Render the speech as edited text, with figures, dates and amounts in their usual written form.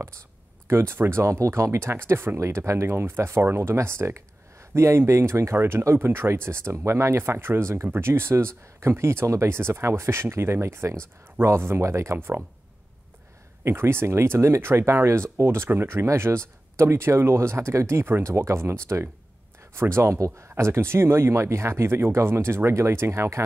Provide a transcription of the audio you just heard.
Goods, for example, can't be taxed differently depending on if they're foreign or domestic. The aim being to encourage an open trade system where manufacturers and producers compete on the basis of how efficiently they make things, rather than where they come from. Increasingly, to limit trade barriers or discriminatory measures, WTO law has had to go deeper into what governments do. For example, as a consumer, you might be happy that your government is regulating how